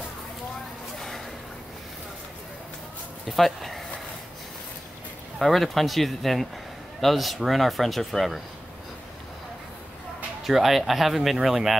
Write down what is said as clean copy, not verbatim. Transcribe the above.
If I were to punch you, then that'll just ruin our friendship forever. Drew, I haven't been really mad.